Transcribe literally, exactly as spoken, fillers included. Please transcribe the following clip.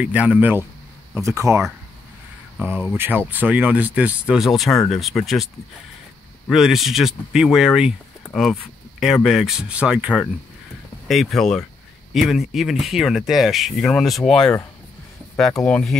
Down the middle of the car, uh, which helped. So, you know, there's, there's those alternatives, but just really this is just be wary of airbags, side curtain, A-pillar, even, even here in the dash, you're gonna run this wire back along here.